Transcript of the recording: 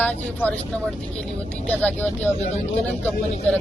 जी फॉरेस्टनं वळती केली होती त्या जागेवरती अवैध उत्खनन कंपनी करत.